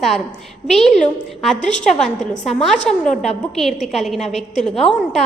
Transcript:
వీళ్ళు అదృష్టవంతులు. సమాజంలో డబ్బు కీర్తి కలిగిన వ్యక్తులుగా ఉంటారు.